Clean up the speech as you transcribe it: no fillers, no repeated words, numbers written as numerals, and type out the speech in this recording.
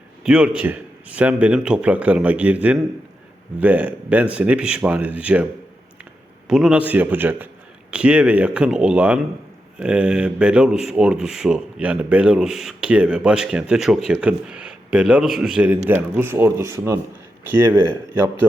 Diyor ki sen benim topraklarıma girdin ve ben seni pişman edeceğim. Bunu nasıl yapacak? Kiev'e yakın olan Belarus ordusu, yani Belarus Kiev'e, başkente çok yakın. Belarus üzerinden Rus ordusunun Kiev'e yaptığı